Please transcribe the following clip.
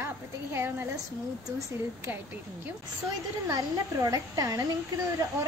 അപ്പോഴത്തേക്ക് ഹെയർ നല്ല സ്മൂത്തും സിൽക്കായിട്ടിരിക്കും. സോ ഇതൊരു നല്ല പ്രോഡക്റ്റാണ്. നിങ്ങൾക്കിത് ഒരു